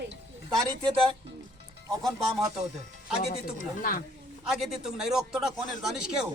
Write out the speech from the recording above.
দাড়িতে দেয়, এখন বাম হাতেও দেয়। আগে দিতুক না, আগে দিতুক না। এই রক্তটা কনের জানিস কেউ?